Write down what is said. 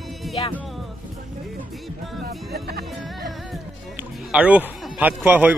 দিয়া। আৰু ভাত খোৱা হৈ।